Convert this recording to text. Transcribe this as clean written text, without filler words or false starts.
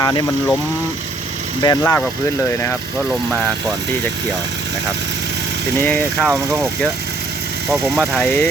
นี่มันล้ม แบนราบกับพื้นเลยนะครับก็ลมมาก่อนที่จะเกี่ยวนะครับ ทีนี้ข้าวมันก็หกเยอะ พอผมมาไถ